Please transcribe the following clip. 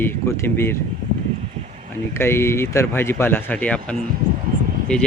कोथिंबीर आणि काही इतर भाजीपाल्यासाठी आपण हे जे.